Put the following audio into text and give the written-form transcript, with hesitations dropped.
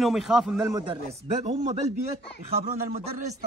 منهم يخاف من المدرس، هم بالبيت يخابرون المدرس.